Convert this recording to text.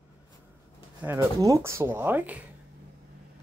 And it looks like